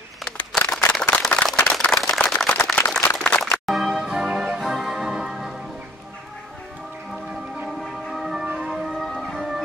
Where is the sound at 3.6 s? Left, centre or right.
Centre.